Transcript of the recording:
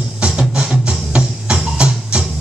(no speech)